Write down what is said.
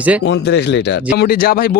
29 litre. মোটামুটি যা ভাই।